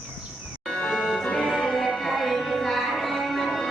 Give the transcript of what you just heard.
แม่ไก่สาแดงมัน